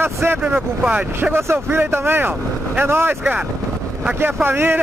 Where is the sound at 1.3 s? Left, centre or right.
Right.